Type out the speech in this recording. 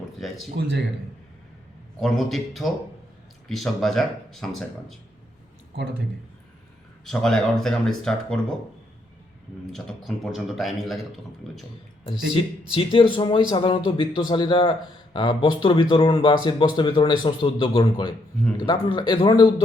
করতে চাইছি। কোন জায়গাটায়? কর্মতীর্থ কৃষক বাজার, সামশেরগঞ্জ। কটা থেকে? সকাল 11টা থেকে আমরা স্টার্ট করব। যতক্ষণ পর্যন্ত টাইমিং লাগে ততক্ষণ পর্যন্ত চলবে। আচ্ছা, শীতের সময় সাধারণত বিত্তশালীরা বস্ত্র বিতরণ বা শীত বস্ত্র বিতরণ এই সমস্ত উদ্যোগ গ্রহণ করে, কিন্তু আপনারা এ ধরনের উদ্যোগ।